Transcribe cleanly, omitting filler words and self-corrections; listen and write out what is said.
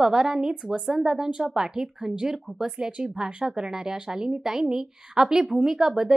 पवारांनीच वसंतदादांच्या पाठीत खंजीर खुपसल्याची भाषा करणाऱ्या शालिनीताईंनी आपली भूमिका बदलली.